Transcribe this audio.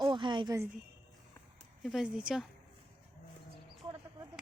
ও হ্যাঁ, এই পাশ দিয়ে, এই পাশ দিয়ে চ।